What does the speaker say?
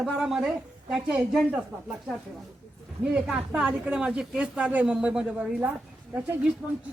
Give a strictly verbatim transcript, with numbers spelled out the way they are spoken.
दरबारामध्ये त्याचे एजंट असतात, लक्षात ठेवा. मी एका आत्ता अलीकडे माझी केस चालू आहे मुंबईमध्ये वरळीला, त्याचे वीस पंचवीस.